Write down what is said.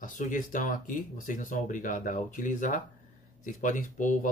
A sugestão aqui, vocês não são obrigados a utilizar. Vocês podem pôr o